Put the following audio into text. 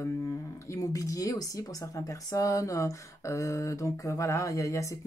immobilier aussi pour certaines personnes. Donc voilà, il y a cette